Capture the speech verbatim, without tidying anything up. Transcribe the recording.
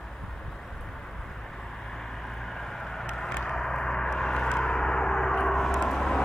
(no speech)